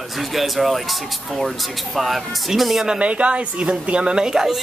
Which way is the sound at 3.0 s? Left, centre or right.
Right.